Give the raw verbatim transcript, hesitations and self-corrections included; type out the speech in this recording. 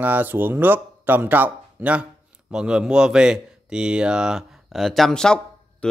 xuống nước trầm trọng nhá. Mọi người mua về thì chăm sóc.